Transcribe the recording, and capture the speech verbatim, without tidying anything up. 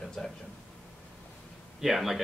Transaction. Yeah, and like